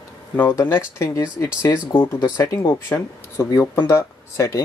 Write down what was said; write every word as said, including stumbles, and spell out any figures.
Now the next thing is it says go to the setting option. So we open the setting.